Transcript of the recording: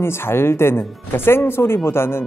잘 되는, 그러니까 생소리보다는.